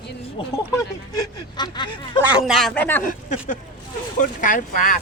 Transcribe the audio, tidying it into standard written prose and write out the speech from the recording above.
โอ้ย ล้างหน้าไปนำ คนขายปลา